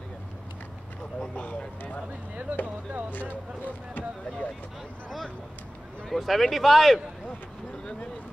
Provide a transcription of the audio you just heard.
75.